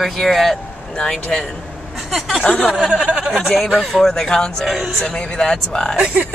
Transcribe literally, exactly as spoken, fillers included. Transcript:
We're here at nine ten, um, the day before the concert, so maybe that's why.